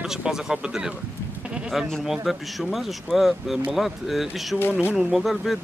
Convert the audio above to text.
Biçe pazê xwe bidinê ve. Ev normalde pîşo me ji xwe milet îşê wan niho normalde li vê.